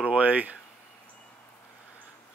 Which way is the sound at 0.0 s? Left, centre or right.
Right.